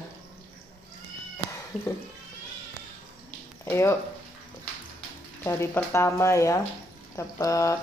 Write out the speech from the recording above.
Ayo, dari pertama ya, dapat.